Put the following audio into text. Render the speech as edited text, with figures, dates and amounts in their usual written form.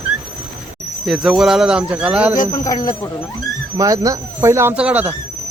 हे जवळ आला तर आमच्या काला आला. पण काढलेला फोटो ना. माहित ना, पहिलं आमचा काढ आता.